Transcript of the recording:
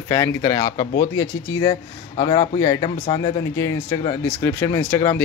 Fan की तरह है आपका। बहुत ही अच्छी चीज़ है। अगर आपको ये आइटम पसंद है तो नीचे इंस्टाग्राम डिस्क्रिप्शन में इंस्टाग्राम।